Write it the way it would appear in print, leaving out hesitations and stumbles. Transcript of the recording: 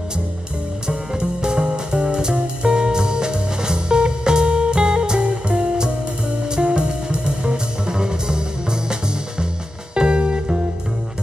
(no speech)